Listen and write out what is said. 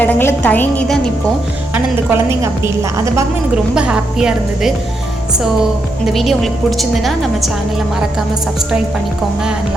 இடங்களில் தயங்கி தான் நிற்போம். ஆனால் இந்த குழந்தைங்க அப்படி இல்லை. அதை பார்க்கும்போது எனக்கு ரொம்ப ஹாப்பியாக இருந்தது. ஸோ இந்த வீடியோ உங்களுக்கு பிடிச்சிருந்துன்னா நம்ம சேனலை மறக்காமல் சப்ஸ்கிரைப் பண்ணிக்கோங்க அண்ட்.